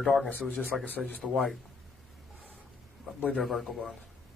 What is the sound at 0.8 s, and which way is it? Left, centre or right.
Speech, left.